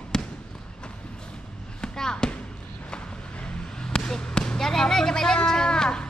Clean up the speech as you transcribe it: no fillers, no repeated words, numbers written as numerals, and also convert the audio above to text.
9 10เดี๋ยวเทรนเนอร์จะไปเล่นเชิง